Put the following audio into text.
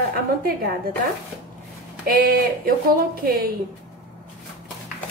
Amanteigada, tá? Eu coloquei.